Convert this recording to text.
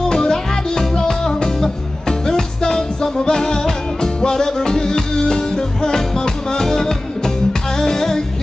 What I did wrong. There's done some bad. Whatever could have hurt my woman. I